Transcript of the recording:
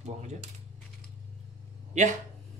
Buang aja. Ya.